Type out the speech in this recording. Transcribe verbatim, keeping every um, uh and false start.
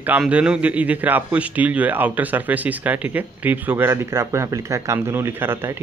कामधेनु दिख रहा है आपको, स्टील जो है आउटर सरफेस इसका है, ठीक है। रिप्स वगैरह दिख रहा है आपको, यहाँ पे लिखा है कामधेनु लिखा रहता है, ठीक।